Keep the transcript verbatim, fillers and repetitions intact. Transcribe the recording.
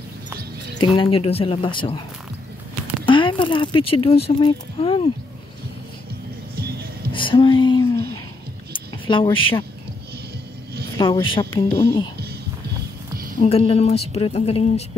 Tingnan nyo doon sa labas, oh. Ay, malapit siya doon sa may kwan. Sa may flower shop. Flower shop yun doon eh. Ang ganda ng mga spirit. Ang galing ng spirit.